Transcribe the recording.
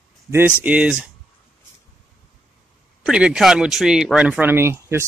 This is a pretty big cottonwood tree right in front of me. Here's